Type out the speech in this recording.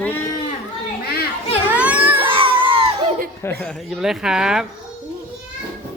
เก่งมาก หยิบเลยครับ